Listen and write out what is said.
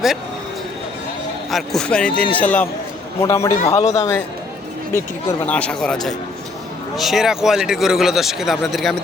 আর কুরবানিতে ইনশাল্লাহ মোটামুটি ভালো দামে বিক্রি করবেন আশা করা যায়। সেরা কোয়ালিটির গরুগুলো দর্শক কিন্তু আপনাদেরকে আমি।